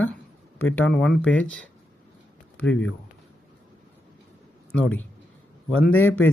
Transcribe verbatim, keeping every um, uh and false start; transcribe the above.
Fit on one page preview. ನೋಡಿ, ಒಂದೇ page.